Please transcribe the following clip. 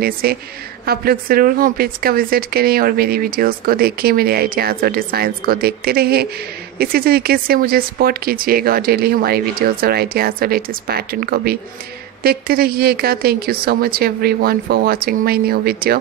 से आप लोग ज़रूर होम पेज का विज़िट करें और मेरी वीडियोस को देखें, मेरे आइडियाज़ और डिज़ाइंस को देखते रहें। इसी तरीके से मुझे सपोर्ट कीजिएगा और डेली हमारी वीडियोस और आइडियाज़ और लेटेस्ट पैटर्न को भी देखते रहिएगा। Thank you so much everyone for watching my new video.